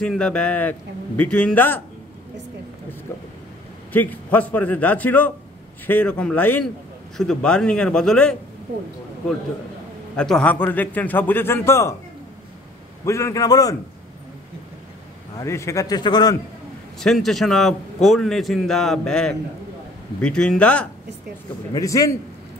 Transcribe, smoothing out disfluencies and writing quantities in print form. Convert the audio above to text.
In the back between the, ঠিক ফসফরাসে যা ছিল সেই রকম লাইন, শুধু বার্নিংয়ের বদলে কোল্ড। এত হাঁ করে দেখছেন, সব বুঝেছেন তো? বুঝলেন কিনা বলুন? আরে শেখার চেষ্টা করুন। Sensation of coldness in the back between the medicine.